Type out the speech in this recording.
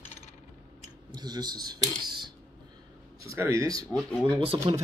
This is just his face. So it's gotta be this. What's the point of